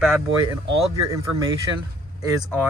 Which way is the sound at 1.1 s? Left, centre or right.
Centre.